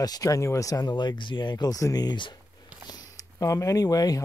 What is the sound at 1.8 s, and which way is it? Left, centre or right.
Speech, left.